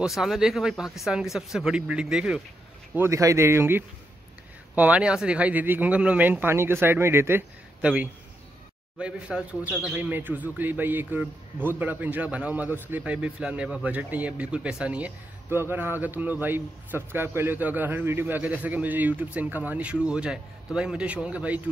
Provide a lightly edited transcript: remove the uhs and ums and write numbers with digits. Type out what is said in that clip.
वो सामने देख रहे हो भाई, पाकिस्तान की सबसे बड़ी बिल्डिंग देख रहे हो, वो दिखाई दे रही होंगी। वो हमारे यहाँ से दिखाई देती है क्योंकि हम लोग मेन पानी के साइड में ही रहते तभी। भाई अभी फिलहाल सोच रहा था भाई मैं चूज़ों के लिए भाई एक बहुत बड़ा पिंजरा बनाऊँ, मगर उसके लिए भाई अभी फ़िलहाल मेरे पास बजट नहीं है, बिल्कुल पैसा नहीं है। तो अगर तुम लोग भाई सब्सक्राइब कर ले तो अगर हर वीडियो में अगर जैसे कि मुझे यूट्यूब से इनकम आनी शुरू हो जाए तो भाई मुझे शौक है भाई।